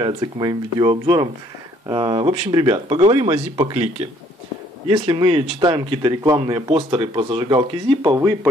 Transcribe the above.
К моим видеообзорам. В общем, ребят, поговорим о Zippo Клике. Если мы читаем какие-то рекламные постеры про зажигалки Zippo, вы